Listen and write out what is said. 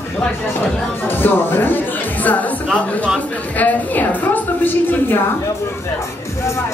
Добре. Зараз, секундочку. Ні, просто пишіть ім'я.